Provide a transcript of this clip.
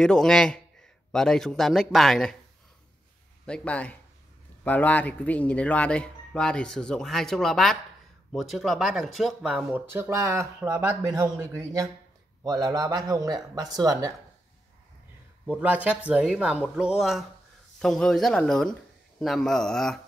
Chế độ nghe. Và đây chúng ta next bài này. Next bài. Và loa thì quý vị nhìn thấy loa đây. Loa thì sử dụng hai chiếc loa bass, một chiếc loa bass đằng trước và một chiếc loa bass bên hông đây quý vị nhé. Gọi là loa bass hông đấy, bass sườn đấy. Một loa chép giấy và một lỗ thông hơi rất là lớn nằm ở.